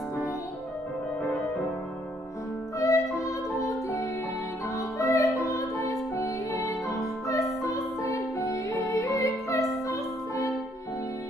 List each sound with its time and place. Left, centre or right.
2.8 s music: left